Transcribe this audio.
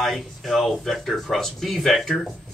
IL vector cross B vector.